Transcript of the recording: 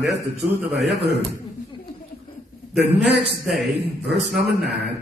That's the truth if I ever heard it. The next day, verse number 9,